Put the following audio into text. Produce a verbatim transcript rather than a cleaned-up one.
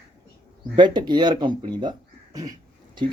Bat care company دا، ٹھیک۔